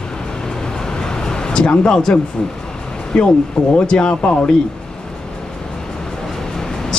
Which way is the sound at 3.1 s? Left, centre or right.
Left.